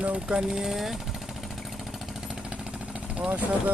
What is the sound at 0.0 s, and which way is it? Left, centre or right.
Speech, right.